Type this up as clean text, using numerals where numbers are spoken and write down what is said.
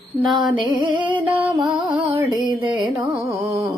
ನಾನೇನ ಮಾಡಿದೆನೋ.